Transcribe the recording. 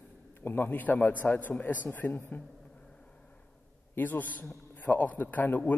und noch nicht einmal Zeit zum Essen finden? Jesus verordnet keine